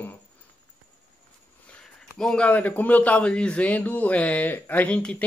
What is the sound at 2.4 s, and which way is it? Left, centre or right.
A man's voice, left.